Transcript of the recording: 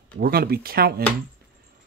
We're going to be counting.